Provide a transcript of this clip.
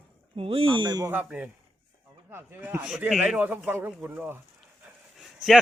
อุ้ย ทำได้บ่ครับนี่ ประเทศไหนเนาะ ทั้งฟังทั้งปุ่นเนาะ เสีย